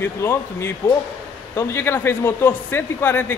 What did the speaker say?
Mil quilômetros, mil e pouco. Então no dia que ela fez o motor, 140.